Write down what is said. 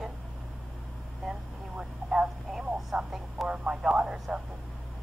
Then he would ask Emil something or my daughter something.